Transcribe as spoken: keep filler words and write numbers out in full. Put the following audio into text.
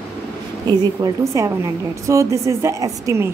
Is equal to seven hundred. So this is the estimation.